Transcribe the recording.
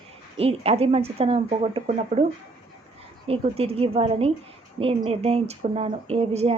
అది మంచితనం పోగొట్టుకున్నప్పుడు నీకు తిరిగి ఇవ్వాలని నేను నిర్ణయించుకున్నాను. ఏ విజయాన్ని.